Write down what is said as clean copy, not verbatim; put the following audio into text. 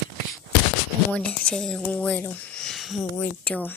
What is güero? Güero.